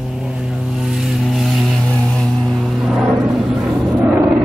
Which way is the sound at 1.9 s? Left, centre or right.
Centre.